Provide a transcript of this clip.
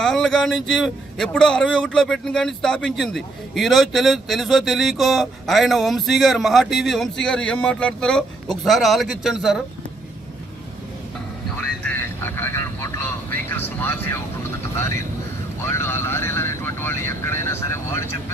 నాన్నల కాడి నుంచి ఎప్పుడో 61లో పెట్టిన కానీ స్థాపించింది. ఈరోజు తెలుసో తెలియకో ఆయన వంశీ గారు, మహా టీవీ వంశీ గారు ఏం మాట్లాడతారో ఒకసారి ఆలకించండి సార్. ఎవరైతే ఆ కాకినాడ పోర్టులో వెహికల్స్ మాఫియా ఒకటి ఉంటుందంట, లారీలు వాళ్ళు, ఆ లారీలు అనేటువంటి వాళ్ళు ఎక్కడైనా సరే వాళ్ళు చెప్పే.